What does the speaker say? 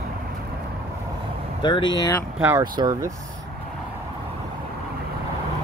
30 amp power service.